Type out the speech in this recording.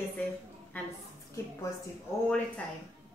Stay safe and keep positive all the time.